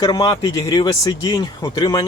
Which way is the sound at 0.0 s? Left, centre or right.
Centre.